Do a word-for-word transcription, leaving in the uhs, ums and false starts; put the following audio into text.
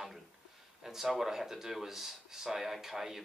And so what I had to do was say, okay, you've